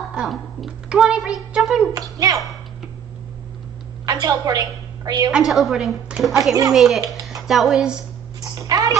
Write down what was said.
Oh, come on, Avery, jump in. Now. I'm teleporting. Are you? I'm teleporting. Okay, we made it. That was Addie.